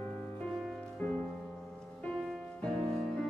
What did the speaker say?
(no speech)